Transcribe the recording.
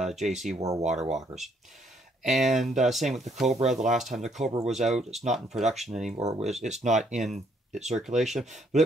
JC wore Waterwalkers. And same with the Cobra. The last time the Cobra was out, it's not in production anymore. It's not in its circulation, but it